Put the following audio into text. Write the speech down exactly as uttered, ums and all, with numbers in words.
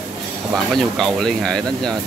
Các bạn có nhu cầu liên hệ đến.